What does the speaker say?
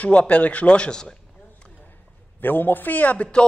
פרק 13. והוא מופיע בתור